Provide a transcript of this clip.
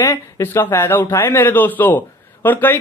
इसका फायदा उठाएं मेरे दोस्तों। और कई।